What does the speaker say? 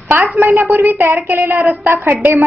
5 महिन्यापूर्वी तयार केलेला रस्ता खड्डेमय.